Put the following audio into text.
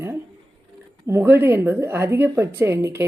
முகடு என்பது அதிகபட்ச எண்ணிக்கை.